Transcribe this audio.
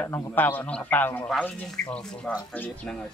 ក្នុងកប៉ៅ ក្នុងកប៉ៅ ក្នុងកប៉ៅនេះបាទហើយហ្នឹងហើយ។